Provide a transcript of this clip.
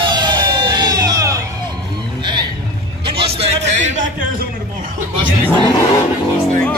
Hey, the Mustang came. Back to Arizona tomorrow. The Mustang came.